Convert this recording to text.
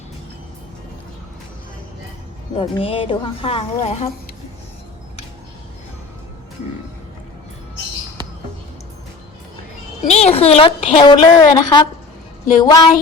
แบบนี้ดูข้างๆด้วยครับ นี่คือรถเทรลเลอร์นะครับ หรือว่า